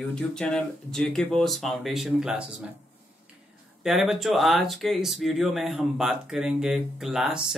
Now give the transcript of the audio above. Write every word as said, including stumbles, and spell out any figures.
YouTube channel J K Bose foundation classes में। प्यारे बच्चों, आज के इस वीडियो में हम बात करेंगे क्लास।